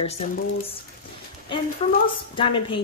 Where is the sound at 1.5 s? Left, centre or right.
Centre.